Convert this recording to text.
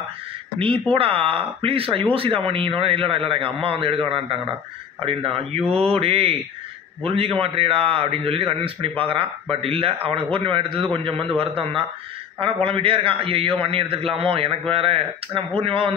நீ போடா ப்ளீஸ்டா யோசிடா மணி. இல்லைடா இல்லைடா எங்கள் அம்மா வந்து எடுக்க வேணான்ட்டாங்கடா அப்படின்ட்டான். ஐயோ டேய் புரிஞ்சிக்க மாட்டேடா அப்படின்னு சொல்லிட்டு கன்வின்ஸ் பண்ணி பார்க்குறான். பட் இல்லை, அவனுக்கு பூர்ணிமா எடுத்தது கொஞ்சம் வந்து வருத்தம் தான். ஆனால் புலம்பிட்டே இருக்கான், ஐயோ மண்ணி எடுத்துக்கலாமோ எனக்கு வேறு. ஏன்னா பூர்ணிமா வந்து.